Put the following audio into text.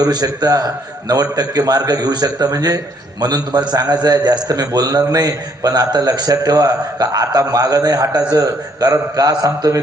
करू शकता, 90% मार्क घेऊ शकता. म्हणजे म्हणून तुम्हाला सांगायचं आहे, जास्त मी बोलणार नाही, पण आता लक्षात ठेवा का आता मागं नाही हटायचं. कारण का सांगतो मी.